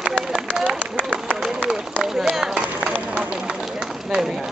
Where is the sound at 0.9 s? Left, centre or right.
Right.